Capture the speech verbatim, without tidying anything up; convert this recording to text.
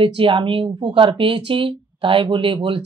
আমি উপকার পেয়েছি তাই বলে বলছি।